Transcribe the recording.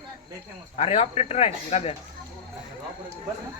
अरे, ऑपरेटर आहे गाब्या.